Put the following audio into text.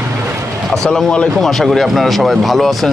আসসালামু আলাইকুম, আশা করি আপনারা সবাই ভালো আছেন,